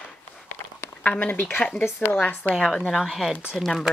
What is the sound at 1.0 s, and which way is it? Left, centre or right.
Speech, left.